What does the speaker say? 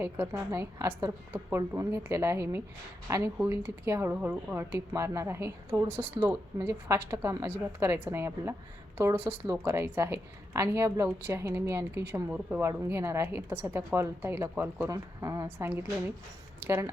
काही करणार नाही. अस्तर फक्त पलटून घेतलेलं आहे मी आणि होईल तितके हळूहळू टीप मारणार आहे. थोडंसं स्लो, म्हणजे फास्ट काम अजिबात करायचं नाही आपल्याला, थोडंसं स्लो करायचं आहे. आणि ह्या ब्लाऊजचे आहे ना मी आणखीन 100 रुपये वाढवून घेणार आहे. तसं त्या ताईला कॉल करून सांगितलं मी, कारण.